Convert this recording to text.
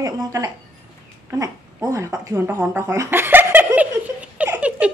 Kayak wong kena. Oh, alah kok diontoh-ontoh kaya.